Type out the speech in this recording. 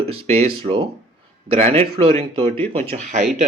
స్పేస్లో granite flooring తోటి కొంచెం హైట్.